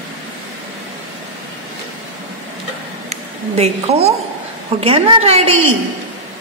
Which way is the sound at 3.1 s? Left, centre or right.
Right.